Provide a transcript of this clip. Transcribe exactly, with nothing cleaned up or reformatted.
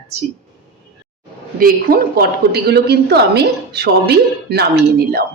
দেখুন, কটকটিগুলো কিন্তু আমি সবই নামিয়ে নিলাম।